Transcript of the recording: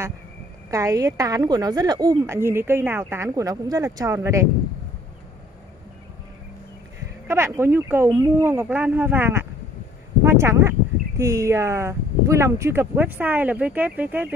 Cái tán của nó rất là um, bạn nhìn thấy cây nào tán của nó cũng rất là tròn và đẹp. Các bạn có nhu cầu mua ngọc lan hoa vàng ạ, hoa trắng ạ, thì vui lòng truy cập website là www.